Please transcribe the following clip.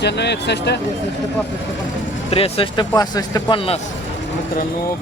9561 636550. मित्रांनो.